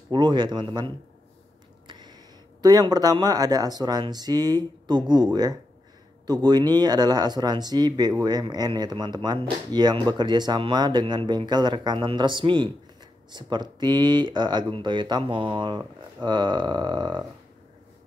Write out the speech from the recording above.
10 ya teman-teman. Itu yang pertama ada asuransi Tugu ya. Tugu ini adalah asuransi BUMN ya teman-teman, yang bekerja sama dengan bengkel rekanan resmi seperti Agung Toyota Mall,